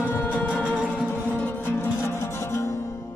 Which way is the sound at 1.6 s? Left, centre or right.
Left.